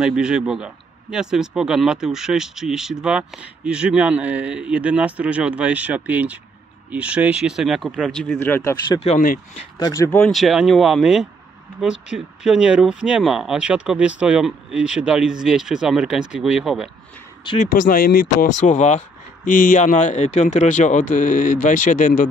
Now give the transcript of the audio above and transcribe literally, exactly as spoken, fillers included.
Najbliżej Boga. Ja jestem z pogan, Mateusz sześć, trzydzieści dwa i Rzymian jedenasty rozdział dwadzieścia pięć i sześć. Jestem jako prawdziwy Izraelita wszczepiony. Także bądźcie aniołami, bo pionierów nie ma, a świadkowie stoją i się dali zwieść przez amerykańskiego Jehowę. Czyli poznajemy po słowach i Jana piąty rozdział od dwudziestego pierwszego do